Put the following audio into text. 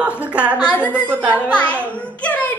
കാരണം അതെന്താ വെച്ചാ ഞാൻ ഭയങ്കരായിട്ട്.